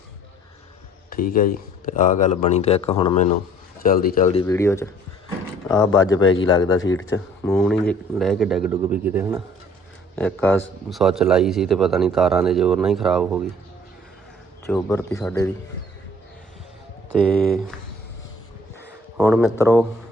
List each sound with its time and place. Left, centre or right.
1.1 s speech: left; by 3.2 s centre
3.8 s speech: left
4.4 s speech: centre
7.5 s a man's voice: centre
10.2 s a man's voice: centre
14.7 s a man's voice: centre
17.4 s a man's voice: centre
19.1 s speech: centre